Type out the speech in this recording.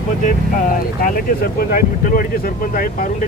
सरपंच आहेत, काल्याचे सरपंच आहेत, विठ्ठलवाडीचे सरपंच आहेत, पारुंडे.